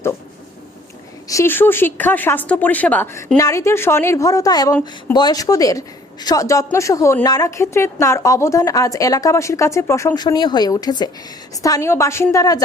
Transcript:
শিশু শিক্ষা, স্বাস্থ্য পরিষেবা, নারীদের স্বনির্ভরতা এবং বয়স্কদের যত্নসহ নানা ক্ষেত্রে তাঁর অবদান আজ এলাকাবাসীর কাছে প্রশংসনীয় হয়ে উঠেছে। স্থানীয় বাসিন্দারা।